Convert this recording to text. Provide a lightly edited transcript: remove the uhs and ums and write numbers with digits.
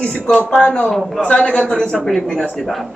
Isip ko, paano? Sana ganito rin sa Pilipinas, di ba?